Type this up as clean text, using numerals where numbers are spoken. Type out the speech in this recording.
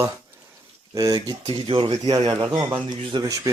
Gitti gidiyor ve diğer yerlerde ama ben de %5 bir.